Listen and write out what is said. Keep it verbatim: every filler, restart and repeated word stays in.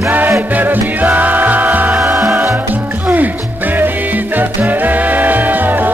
La eternidad, felices seremos.